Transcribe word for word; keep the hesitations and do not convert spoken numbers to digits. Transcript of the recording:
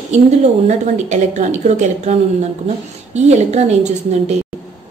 ఇందులో ఉన్నటువంటి ఎలక్ట్రాన్, ఇక్కడ ఒక ఎలక్ట్రాన్ ఉందనుకున్నాం, ఈ ఎలక్ట్రాన్ ఏం చేస్తుందంటే